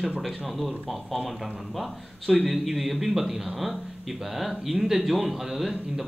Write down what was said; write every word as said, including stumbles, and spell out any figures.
ப்ரொடெக்ஷனாக வந்து ஒரு ஃபார்ம் பண்ணுறாங்க நண்பா. ஸோ இது இது எப்படின்னு பார்த்தீங்கன்னா, இப்போ இந்த ஜோன், அதாவது இந்த.